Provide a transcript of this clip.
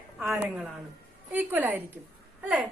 ആരങ്ങളാണ്, equal ആയിരിക്കും അല്ലെ?